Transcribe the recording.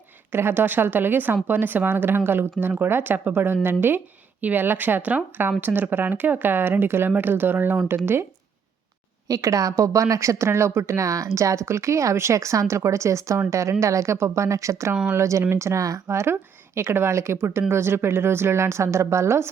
గ్రహదోషాలు తొలగి సంపూర్ణ శివానుగ్రహం కలుగుతుందని కూడా చెప్పబడి ఉందండి. ఈ వెల్ల క్షేత్రం రామచంద్రపురానికి ఒక 2 కిలోమీటర్ల దూరంలో ఉంటుంది. ఇక్కడ పుబ్బా నక్షత్రంలో పుట్టిన జాతకులకి అభిషేక శాంతులు కూడా చేస్తూ ఉంటారండి. అలాగే పుబ్బా నక్షత్రంలో జన్మించిన వారు ఇక్కడ వాళ్ళకి పుట్టినరోజులు, పెళ్లి రోజులు లాంటి సందర్భాల్లో.